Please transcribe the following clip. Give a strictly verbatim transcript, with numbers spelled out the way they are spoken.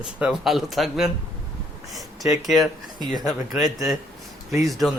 ভালো থাকবেন। Take care. You have a great day. Please don't.